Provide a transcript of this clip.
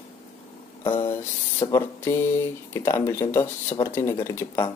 Seperti kita ambil contoh seperti negara Jepang.